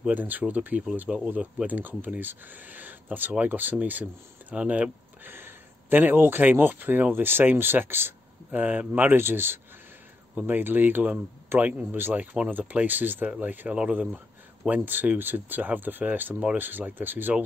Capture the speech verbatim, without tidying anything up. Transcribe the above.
Weddings for other people as well, other wedding companies. That's how I got to meet him. And uh, then it all came up, you know, the same-sex uh, marriages were made legal, and Brighton was like one of the places that like a lot of them went to to, to have the first. And Maurice is like this, he's old.